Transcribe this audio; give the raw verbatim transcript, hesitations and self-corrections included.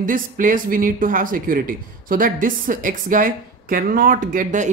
This place we need to have security so that this X guy cannot get the.